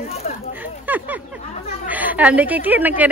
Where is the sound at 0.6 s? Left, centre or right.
Centre.